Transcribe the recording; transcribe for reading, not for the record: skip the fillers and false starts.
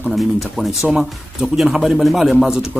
Na mimi nitakuwa naisoma. Tutakuja na habari mbalimbali ambazo tuko